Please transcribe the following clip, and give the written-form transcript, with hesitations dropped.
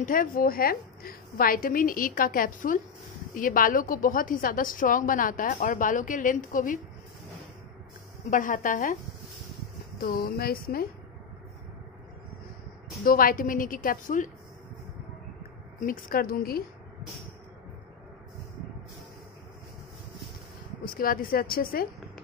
है वो है विटामिन ई का कैप्सूल। ये बालों को बहुत ही ज़्यादा स्ट्रॉन्ग बनाता है और बालों के लेंथ को भी बढ़ाता है। तो मैं इसमें 2 विटामिन ई की कैप्सूल मिक्स कर दूंगी। उसके बाद इसे अच्छे से।